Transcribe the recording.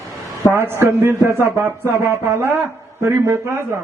पाच कंदील त्याचा बापचा बाप आला तरी मोकळाच राहणार.